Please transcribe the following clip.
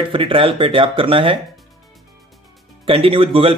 Free trial पे tap करना है। Continue with Google.